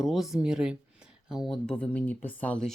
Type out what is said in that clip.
Розміри. От, бо ви мені писали,